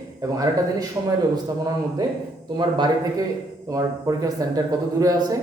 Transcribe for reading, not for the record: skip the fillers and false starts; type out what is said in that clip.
এবং আরেকটা জিনিস, সময়ের ব্যবস্থাপনার মধ্যে তোমার বাড়ি থেকে তোমার পরীক্ষার সেন্টার কত দূরে আছে।